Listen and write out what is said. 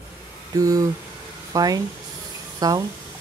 To find sound.